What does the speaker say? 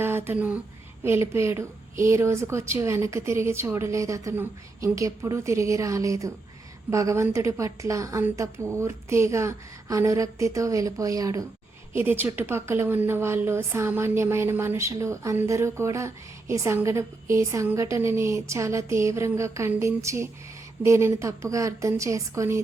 అతను వెళ్ళిపోయాడు. ఈ రోజుకొచ్చి వెనక్కి తిరిగి చూడలేదు అతను. ఇంకెప్పుడూ తిరిగి రాలేదు. భగవంతుడి పట్ల అంత పూర్తిగా అనురక్తితో వెళ్ళిపోయాడు. ఇది చుట్టుపక్కల ఉన్న వాళ్ళు, సామాన్యమైన మనుషులు అందరూ కూడా ఈ సంఘటనని చాలా తీవ్రంగా ఖండించి దీనిని తప్పుగా అర్థం చేసుకొని.